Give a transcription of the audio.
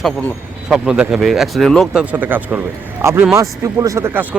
স্বপ্ন দেখাবে, এক শ্রেণীর লোক তাদের সাথে কাজ করবে। আপনি মাস পিপলের সাথে কাজ।